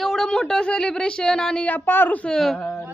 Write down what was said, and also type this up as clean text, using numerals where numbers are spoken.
एवढं मोठं सेलिब्रेशन आणि पारूस.